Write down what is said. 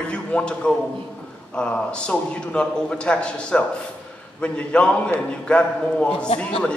You want to go so you do not overtax yourself. When you're young and you got more zeal and